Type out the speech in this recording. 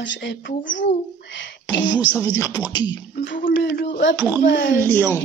Pour vous. Pour vous, ça veut dire pour qui? Pour le loup. Pour le lion.